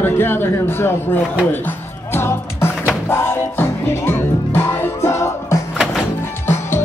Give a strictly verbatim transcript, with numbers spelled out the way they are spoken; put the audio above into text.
To gather himself real quick.